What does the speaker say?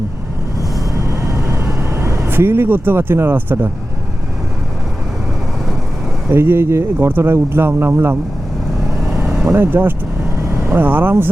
ফিলই করতে পারছি না রাস্তাটা। এই যে গর্তটায় উঠলাম নামলাম, মানে জাস্ট মানে আরামসে।